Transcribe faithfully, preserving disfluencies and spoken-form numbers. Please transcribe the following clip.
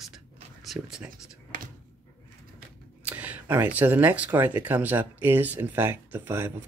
Let's see what's next. All right, so the next card that comes up is, in fact, the Five of